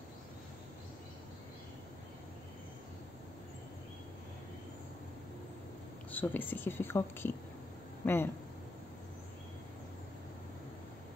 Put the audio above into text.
Deixa eu ver se aqui fica ok. É.